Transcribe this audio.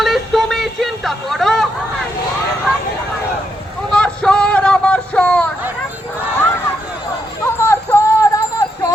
Police তুমি চিন্তা করো, তোমার স্বর আমার স্বর, তোমার স্বর আমার স্বর।